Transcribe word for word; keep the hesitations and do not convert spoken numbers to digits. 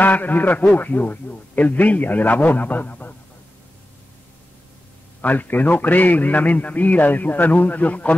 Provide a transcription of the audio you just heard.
Mi refugio el día de la bomba. Al que no cree en la mentira de sus anuncios.